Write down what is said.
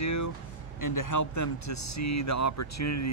Do and to help them to see the opportunity.